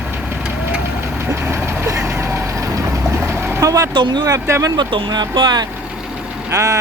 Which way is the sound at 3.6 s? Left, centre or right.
Right.